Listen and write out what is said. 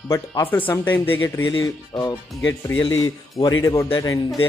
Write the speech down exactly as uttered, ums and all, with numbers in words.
But after some time they get really uh, get really worried about that, and they.